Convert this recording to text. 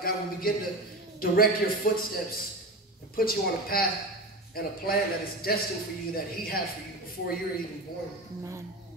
God will begin to direct your footsteps and put you on a path and a plan that is destined for you, that He had for you before you were even born. Amen.